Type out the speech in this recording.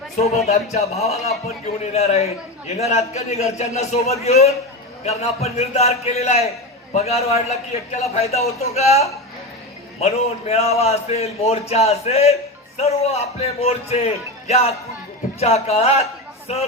सोबत आमच्या भावाला आपण घेऊन येणार आहे. येणार आहात का नाही घरच्यांना सोबत घेऊन? कारण आपण निर्धार केलेला आहे, पगार वाढला की एकट्याला फायदा होतो का? म्हणून मेळावा असेल, मोर्चा असेल, सर्व आपले मोर्चे या पुढच्या काळात.